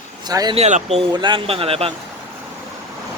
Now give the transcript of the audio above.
ใช้ไอ้เนี่ยแหละปูนั่งบ้างอะไรบ้าง